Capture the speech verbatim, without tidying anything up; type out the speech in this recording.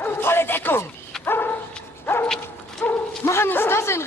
Volle Deckung! Mann, ist das ein